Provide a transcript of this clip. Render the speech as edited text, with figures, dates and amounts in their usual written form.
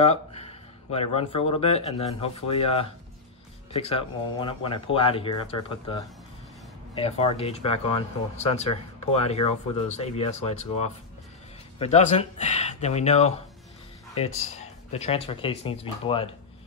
Up, let it run for a little bit, and then hopefully picks up when I pull out of here after I put the AFR gauge back on, well, sensor, pull out of here, hopefully those ABS lights go off. If it doesn't, then we know it's the transfer case needs to be bled.